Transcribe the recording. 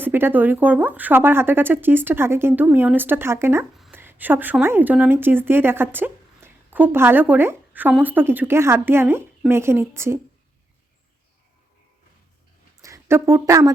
রেসিপিটা তৈরি করব। সবার হাতের কাছে চিজটা থাকে কিন্তু মেয়োনিজটা থাকে না সব সময়, এর জন্য আমি চিজ দিয়ে দেখাচ্ছি। খুব ভালো করে সমস্ত কিছুকে হাত দিয়ে আমি মেখে নিচ্ছি। তো পুরটা আমাদের।